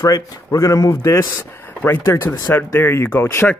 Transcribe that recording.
Right, we're gonna move this right there to the side. There you go. Check.